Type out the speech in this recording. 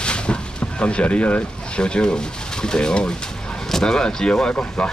感谢你啊，烧酒去地方。来，过来，一个我来讲，来。